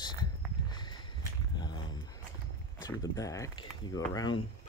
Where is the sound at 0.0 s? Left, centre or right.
Centre.